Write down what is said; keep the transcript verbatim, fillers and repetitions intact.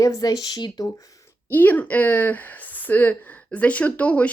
В защиту. І е, с, за счет того,